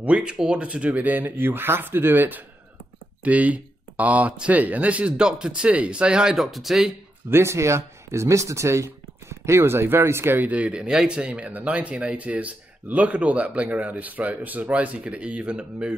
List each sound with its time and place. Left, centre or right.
0.0 s speech: centre
6.3 s speech: centre
7.2 s speech: right; by 15.9 s centre